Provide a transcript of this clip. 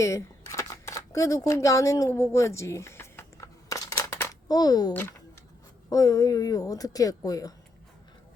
그래도 고기 안에 있는 거 먹어야지. 어휴, 어휴, 어휴, 어떻게 할 거예요?